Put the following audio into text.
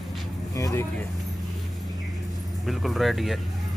ये देखिए बिल्कुल रेडी है।